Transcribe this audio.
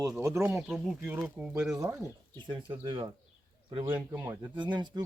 От Рома пробув півроку в Березані і 79 при воєнкоматі. Ти з ним спілкуєшся.